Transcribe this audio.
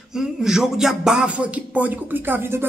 Um jogo de abafa que pode complicar a vida do